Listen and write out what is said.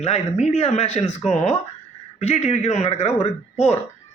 இந்த மீடியா மேஷன்ஸுக்கும் விஜய் டிவிக்கும் நடக்கிற ஒரு போர்.